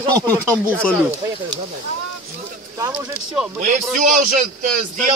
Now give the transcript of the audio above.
Там был салют. Там уже все. Мы все уже сделали.